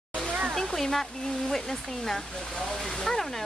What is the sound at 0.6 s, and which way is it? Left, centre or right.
Speech, centre.